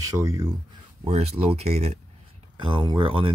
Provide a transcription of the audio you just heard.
Show you where it's located. We're on the